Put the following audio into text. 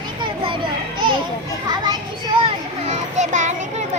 નીકળી પડ્યો. તે ખાવાની શોધમાં તે બહાર નીકળી.